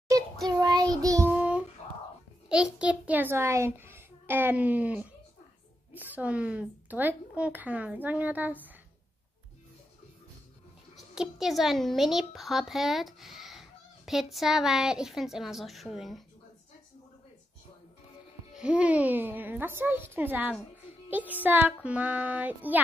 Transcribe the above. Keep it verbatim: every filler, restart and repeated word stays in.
Riding. Ich gebe dir so ein, ähm, zum Drücken, kann man sagen das? Ich gebe dir so ein Mini-Poppet Pizza, weil ich finde es immer so schön. Hm, was soll ich denn sagen? Ich sag mal, ja.